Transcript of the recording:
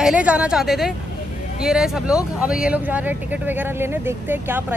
पहले जाना चाहते थे। ये रहे सब लोग, अब ये लोग जा रहे हैं टिकट वगैरह लेने, देखते हैं क्या प्राइस।